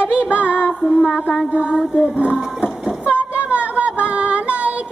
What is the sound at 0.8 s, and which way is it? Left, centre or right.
Music, left.